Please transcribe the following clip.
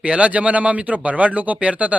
પહેલા જમાનામાં મિત્રો ભરવાડ લોકો પહેરતા હતા.